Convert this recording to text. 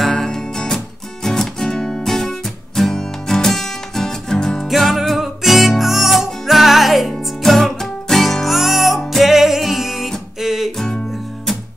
Gonna be alright, it's gonna be okay.